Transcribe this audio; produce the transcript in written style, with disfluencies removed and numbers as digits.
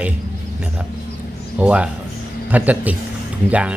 นะครับ เพราะว่าพลาสติกถุงยาง